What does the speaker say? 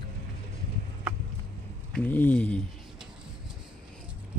นี่